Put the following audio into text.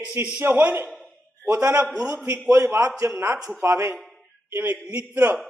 શિષ્ય હોય ને, પોતાના ગુરુથી કોઈ વાત જેમ ના છુપાવે, એમ એક મિત્ર.